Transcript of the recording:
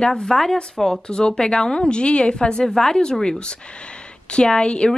Tirar várias fotos ou pegar um dia e fazer vários reels. Que aí,